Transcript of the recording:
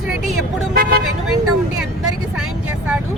రెడ్డి ఎప్పుడు మీకు వెను వెంట ఉండి అందరికీ సాయం చేస్తాడు.